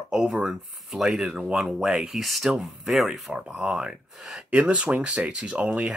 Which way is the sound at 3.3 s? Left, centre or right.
Centre.